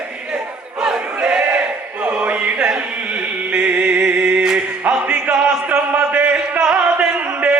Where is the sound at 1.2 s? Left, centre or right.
Right.